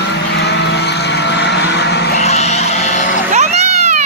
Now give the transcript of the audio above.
Come on!